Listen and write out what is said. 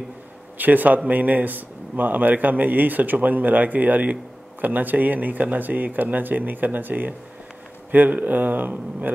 6-7 महीने इस अमेरिका में यही सचोपंज में रहा कि यार ये करना चाहिए, नहीं करना चाहिए, करना चाहिए, नहीं करना चाहिए। फिर मेरा